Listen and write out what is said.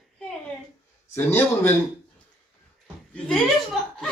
He. Sen niye bunu benim yüzümü Benim.